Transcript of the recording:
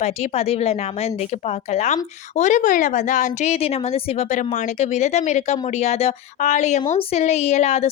பற்றி பதிவில் நாம் இன்றைக்கு பார்க்கலாம். ஒருவேளை வந்து அன்றைய தினம் வந்து சிவபெருமானுக்கு விரதம் இருக்க முடியாத, ஆலயமும் செல்ல இயலாத.